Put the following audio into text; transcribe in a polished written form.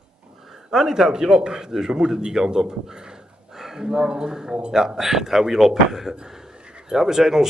Ah, niet houdt hier op, dus we moeten die kant op. Ja, het houdt hier op. Ja, we zijn ons.